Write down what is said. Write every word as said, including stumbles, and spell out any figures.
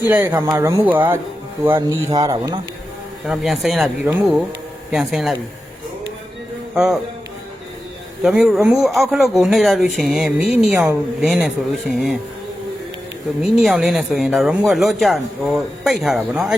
ကြည့်လိုက်တဲ့အခါမှာ remote ကသူကနီထားတာပေါ့နော်ကျွန်တော်ပြန်စိမ်းလိုက်ပြီ။ Remote ကိုပြန်စိမ်းလိုက်ပြီ။အဲ့တော့ကျွန်တော် remote အောက်ခလုတ်ကိုနှိပ်လိုက်လို့ရှိရင်မီးနီအောင်လင်းနေဆိုလို့ရှိရင်သူမီးနီအောင်လင်းနေဆိုရင်ဒါ remote ကလော့ကျဟိုပိတ်ထားတာပေါ့နော်။